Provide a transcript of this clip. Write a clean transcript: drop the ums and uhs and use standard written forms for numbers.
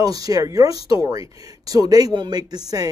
Share your story so they won't make the same.